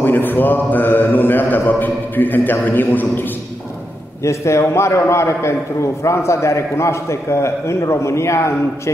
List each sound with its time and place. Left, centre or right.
0.0 s a man's voice: left
4.2 s a man's voice: left